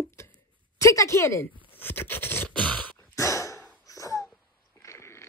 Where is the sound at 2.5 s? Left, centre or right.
Centre.